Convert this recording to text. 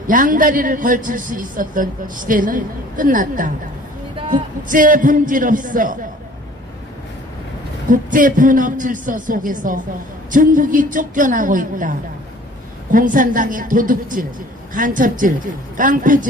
양다리를 걸칠 수 있었던 시대는 끝났다. 국제분업 질서 속에서 중국이 쫓겨나고 있다. 공산당의 도둑질, 간첩질, 깡패질.